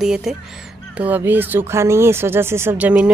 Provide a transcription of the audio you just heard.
दिए थे, तो अभी सूखा नहीं है, इस वजह से सब ज़मीन में।